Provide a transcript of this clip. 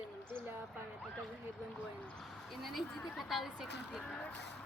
Біля пам'ятника загиблим воїнам. І на них діти каталися як на гірках.